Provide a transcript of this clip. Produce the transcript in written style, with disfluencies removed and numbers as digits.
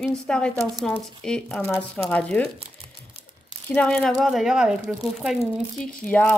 Une star étincelante et un astre radieux. Qui n'a rien à voir d'ailleurs avec le coffret Miniki qu'il y a